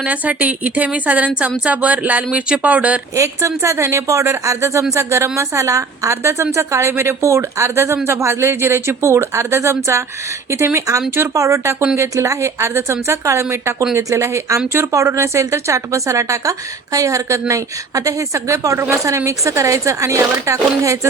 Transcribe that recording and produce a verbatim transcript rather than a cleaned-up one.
बनवण्यासाठी इथे मी साधारण चमचाभर लाल मिरची पावडर, एक चमचा धने पावडर, अर्धा चमचा गरम मसाला, अर्धा चमचा काळे मिरे पूड, अर्धा चमचा भाजलेली जिऱ्याची पूड, अर्धा चमचा इथे मी आमचूर पावडर टाकून घेतलेला आहे, अर्धा चमचा काळं मीठ टाकून घेतलेला आहे. आमचूर पावडर नसेल तर चाट मसाला टाका, काही हरकत नाही. आता हे सगळे पावडर मसाले मिक्स करायचं आणि यावर टाकून घ्यायचं.